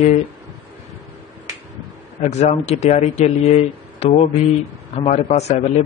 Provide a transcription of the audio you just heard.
Exam की तैयारी के लिए, तो वो भी हमारे पास अवेलेबल।